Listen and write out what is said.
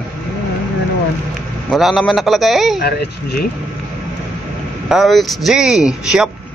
Ano? Wala naman nakalagay eh. RHG? RHG Shop.